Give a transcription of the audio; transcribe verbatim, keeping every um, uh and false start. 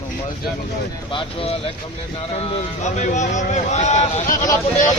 બારસો, લેખ કમલેશ નારાયણ.